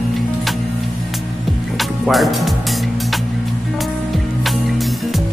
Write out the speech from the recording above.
Outro quarto.